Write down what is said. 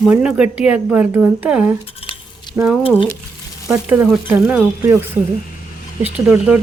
ಮಣ್ಣು ಗಟ್ಟಿಯಾಗಬಾರ್ದು ಅಂತ ನಾವು ಭತ್ತದ ಹೊಟ್ಟನ್ನು ಉಪಯೋಗಿಸೋದು. ಎಷ್ಟು ದೊಡ್ಡ ದೊಡ್ಡ.